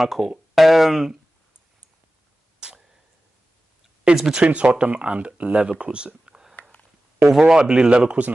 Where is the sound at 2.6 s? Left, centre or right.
Centre.